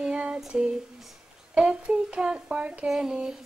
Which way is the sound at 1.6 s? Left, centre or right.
Centre.